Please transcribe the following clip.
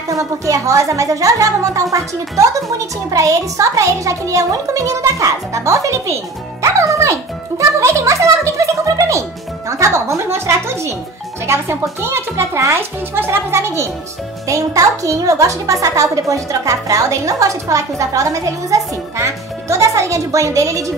Cama porque é rosa, mas eu já já vou montar um quartinho todo bonitinho pra ele, só pra ele, já que ele é o único menino da casa, tá bom, Felipinho? Tá bom, mamãe. Então aproveita e mostra logo o que que você comprou pra mim. Então tá bom, vamos mostrar tudinho. Chegar você um pouquinho aqui pra trás pra gente mostrar pros amiguinhos. Tem um talquinho, eu gosto de passar talco depois de trocar a fralda. Ele não gosta de falar que usa fralda, mas ele usa assim, tá? E toda essa linha de banho dele, ele